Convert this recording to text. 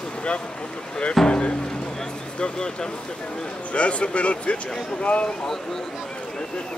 Тогава Да се съберат всички, тогава малко.